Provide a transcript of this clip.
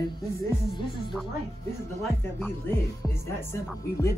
This is the life. This is the life that we live. It's that simple. We live.